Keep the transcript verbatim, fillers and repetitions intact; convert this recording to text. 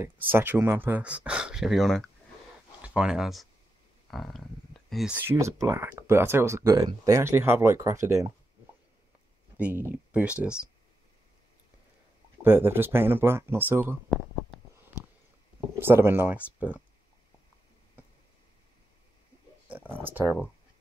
Satchel man purse, whichever you wanna define it as. And his shoes are black, but I tell you what's good, they actually have like crafted in the boosters, but they've just painted them black, not silver. So that'd have been nice, but that's terrible.